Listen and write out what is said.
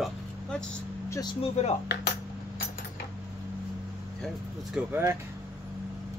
Up. Let's just move it up. Okay, let's go back.